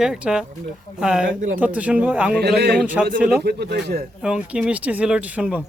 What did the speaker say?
একটা তথ্য শুনবো, আঙুরগুলো কেমন স্বাদ ছিল এবং কি মিষ্টি ছিল একটু শুনবো।